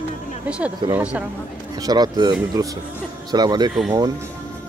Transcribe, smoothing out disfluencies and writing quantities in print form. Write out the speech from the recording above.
إيش هذا؟ حشرة. حشرات بندرسها. السلام عليكم. هون.